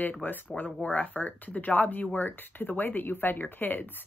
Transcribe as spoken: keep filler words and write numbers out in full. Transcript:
Did was for the war effort, to the jobs you worked, to the way that you fed your kids.